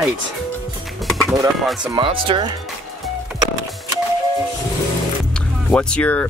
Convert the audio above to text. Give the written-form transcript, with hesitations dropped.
Right, load up on some Monster. What's your